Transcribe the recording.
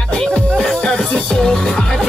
Un petit con, arrête.